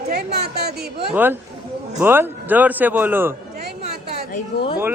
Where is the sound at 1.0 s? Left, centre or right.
Centre.